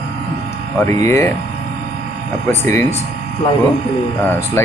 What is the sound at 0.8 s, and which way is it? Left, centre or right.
Speech, centre.